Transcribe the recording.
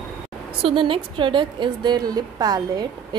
So the next product is their lip palette.